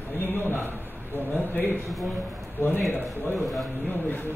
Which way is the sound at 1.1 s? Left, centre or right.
Left.